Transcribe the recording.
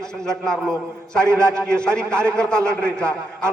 संघटनार लोक, सारी राजकीय, सारी कार्यकर्ता लढरे छा। आणि